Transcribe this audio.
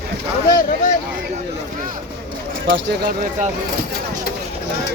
ফার্স্টে কার্ড।